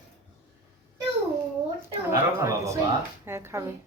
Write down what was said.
আরো খাবা বাবা? হ্যাঁ, খাবে।